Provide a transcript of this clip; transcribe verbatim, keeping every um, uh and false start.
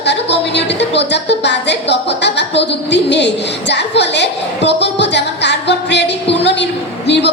কারো কমিউনিটিতে পর্যাপ্ত বাজেট, দক্ষতা বা প্রযুক্তি নেই, যার ফলে প্রকল্প যেমন কার্বন ট্রেডিং, পুনর্নির্ভর।